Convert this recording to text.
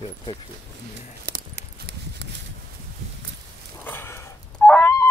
Get a picture from here.